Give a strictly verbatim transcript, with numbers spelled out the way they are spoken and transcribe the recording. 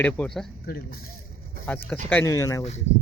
कडेपूरचा. आज कसं काय नियोजन आहे वजीर?